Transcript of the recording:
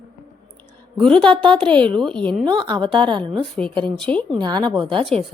గురు దత్తాత్రేయులు ఎన్నో అవతారాలను స్వీకరించి జ్ఞానబోధ చేశారు.